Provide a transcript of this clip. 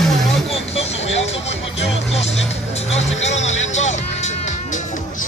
Малко тъмно, явно му е мъглил от нощи. Той ще кара на лед бар.